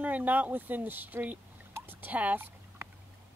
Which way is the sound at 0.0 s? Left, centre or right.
Right.